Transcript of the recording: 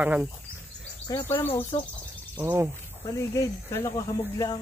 Kaya pala mausok. Oo. Paligid. Kala ko hamog lang.